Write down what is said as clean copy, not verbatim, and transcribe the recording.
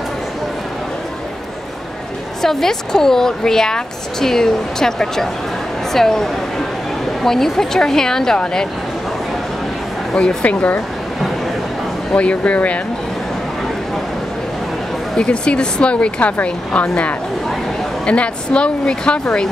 So Viscool reacts to temperature. So when you put your hand on it, or your finger, or your rear end, you can see the slow recovery on that. And that slow recovery,